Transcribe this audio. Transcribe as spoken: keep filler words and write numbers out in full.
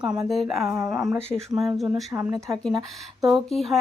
আমাদের আমরা সে সময়ের জন্য সামনে থাকি না। তো কি হয়।